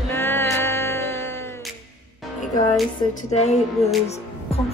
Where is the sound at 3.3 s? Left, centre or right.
Left.